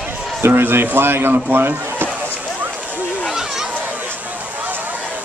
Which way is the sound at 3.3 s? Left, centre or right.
Centre.